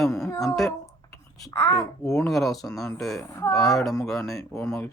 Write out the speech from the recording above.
అంటే ఓన్గా రాస్తుంది, అంటే రాయడం కానీ హోంవర్క్.